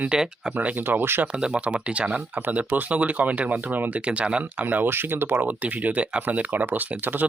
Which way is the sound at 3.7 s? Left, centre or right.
Right.